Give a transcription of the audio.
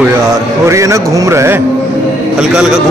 यार। और ये ना घूम रहा है हल्का हल्का।